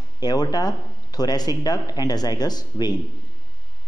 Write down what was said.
Aorta, thoracic duct and azygos vein.